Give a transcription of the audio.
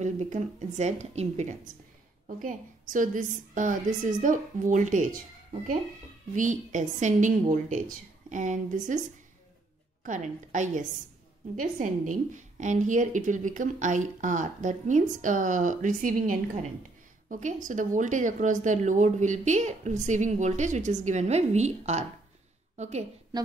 Will become Z impedance. Okay, so this is the voltage, okay, VS, sending voltage, and this is current IS, okay, sending, and here it will become IR, that means receiving end current. Okay, so the voltage across the load will be receiving voltage, which is given by VR. Okay, now.